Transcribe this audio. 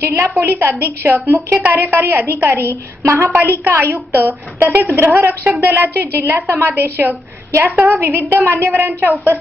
जिल्हा पोलीस अधीक्षक, मुख्य कार्यकारी अधिकारी, महापालिका आयुक्त तसेच गृहरक्षक दलाचे जिल्हा समादेशक यासह विविध मान्यवरांच्या उपस्थितीत.